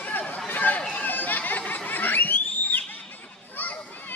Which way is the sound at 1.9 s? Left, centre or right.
Left.